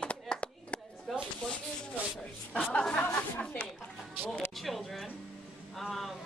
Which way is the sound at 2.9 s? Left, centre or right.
Left.